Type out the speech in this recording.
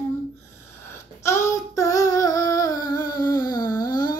Autumn.